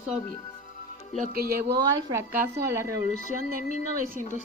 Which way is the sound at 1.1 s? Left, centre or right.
Right.